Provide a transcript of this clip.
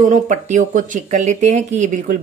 दोनों पट्टियों को चेक कर लेते हैं कि ये बिल्कुल।